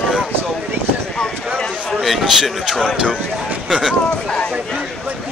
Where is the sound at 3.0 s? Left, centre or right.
Right.